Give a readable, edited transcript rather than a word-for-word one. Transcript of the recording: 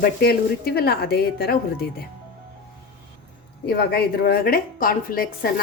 ಬಟ್ಟೆಯಲ್ಲಿ ಹುರಿತೀವಲ್ಲ, ಅದೇ ಥರ ಹುರಿದಿದೆ. ಇವಾಗ ಇದ್ರೊಳಗಡೆ ಕಾರ್ನ್ಫ್ಲೇಕ್ಸನ್ನು.